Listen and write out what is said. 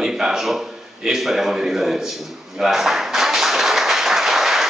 Ogni caso, e speriamo di rivederci. Grazie.